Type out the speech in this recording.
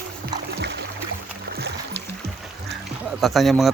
At ang kanyang mga